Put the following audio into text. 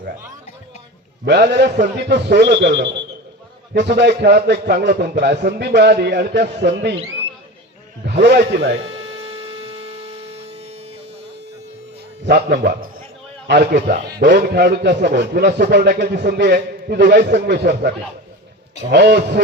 मिळालेल्या संधीचं सोनं करणं हे सुद्धा एक खेळातलं एक चांगलं तंत्र आहे. संधी मिळाली आणि त्या संधी घालवायची नाही. 7 नंबर आरकेचा दोन खेळाडूंच्या समोर पुन्हा सुपर टॅकलची संधी आहे ती जोगाई संगमेश्वरसाठी. हो.